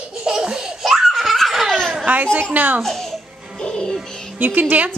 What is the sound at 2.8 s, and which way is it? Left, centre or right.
Babbling, centre.